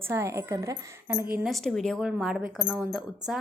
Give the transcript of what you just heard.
ಯಾಕಂದ್ರೆ ನನಗೆ ಇನ್ನಷ್ಟು ವಿಡಿಯೋಗಳು ಮಾಡಬೇಕನ್ನೋ ಒಂದು ಉತ್ಸಾಹ.